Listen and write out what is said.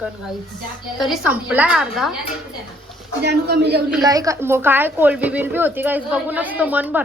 तरी संपलाय अर्धा. जानू कमी जेवली. काय मग काय कोलबी बिलबी होती काय, बघूनच तो मन भर.